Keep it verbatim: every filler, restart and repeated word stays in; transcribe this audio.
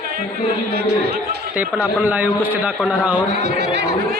ते पण आपण लाईव्ह कुस्ती दाखवणार आहोत.